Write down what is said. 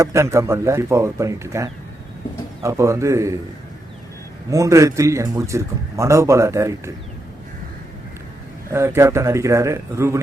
Captain கம்பெனியில் இப்போ work பண்ணிட்டு இருக்கேன். அப்போ வந்து மூன்றெழுத்தில் என் மூச்சு இருக்கும், மனோபாலா டைரக்டர், கேப்டன் நடிக்கிறாரு, ரூபினி.